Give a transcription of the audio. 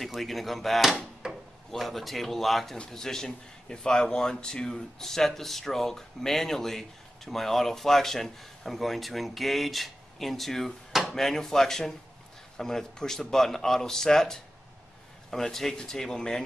Basically going to come back. We'll have the table locked in position. If I want to set the stroke manually to my autoflexion, I'm going to engage into manual flexion. I'm going to push the button auto set. I'm going to take the table manually.